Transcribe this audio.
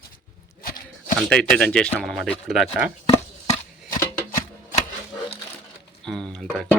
అంతా ఇట్టే దంచేసినాం అనమాట ఇప్పుడు దాకా. అంతా.